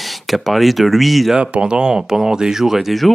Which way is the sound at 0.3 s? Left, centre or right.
Centre.